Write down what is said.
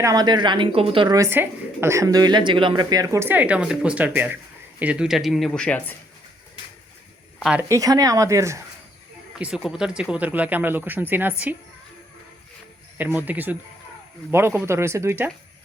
আমাদের রানিং কবুতর রয়েছে আলহামদুলিল্লাহ, যেগুলো আমরা পেয়ার করছি। আর এটা আমাদের ফোস্টার পেয়ার, এই যে দুইটা ডিম নিয়ে বসে আছে। আর এখানে আমাদের কিছু কবুতর, যে কবুতরগুলোকে আমরা লোকেশন চেনাচ্ছি, এর মধ্যে কিছু বড় কবুতর রয়েছে দুইটা।